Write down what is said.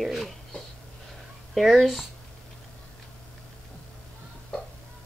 There's.